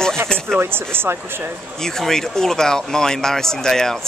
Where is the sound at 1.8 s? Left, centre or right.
Centre.